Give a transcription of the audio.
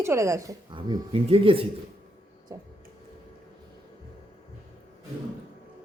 চলে গেছে। আমি উকিমকে গেছি তো।